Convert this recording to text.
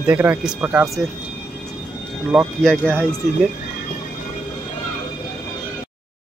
देख रहे हैं किस प्रकार से लॉक किया गया है इसीलिए।